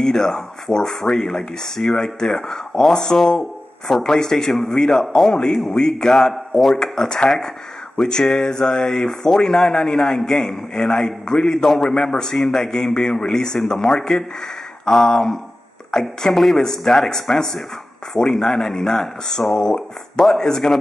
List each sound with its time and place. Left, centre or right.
0.0 s speech: centre
6.8 s speech: centre